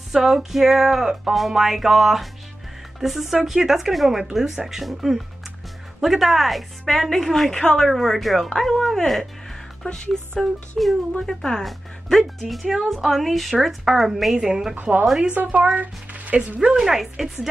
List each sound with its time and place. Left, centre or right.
0.1 s speech: centre
7.9 s speech: centre
10.4 s speech: centre
11.6 s speech: centre
14.3 s speech: centre
14.8 s a woman's voice: right
15.1 s speech: centre
16.5 s speech: centre